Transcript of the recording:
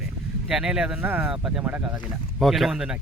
ತೆನೆಯಲ್ಲಿ ಅದನ್ನ ಪತ್ತೆ ಮಾಡೋಕ್ಕಾಗೋದಿಲ್ಲ. ಕೆಲವೊಂದನ್ನ.